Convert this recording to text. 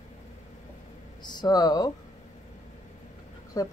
So clip